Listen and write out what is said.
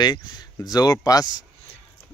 जवळपास.